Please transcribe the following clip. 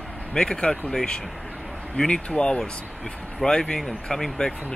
Make a calculation. You need 2 hours if driving and coming back from the